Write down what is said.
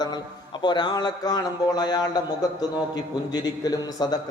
അപ്പൊ ഒരാളെ കാണുമ്പോൾ അയാളുടെ മുഖത്ത് നോക്കി പുഞ്ചിരിക്കലും സദഖ.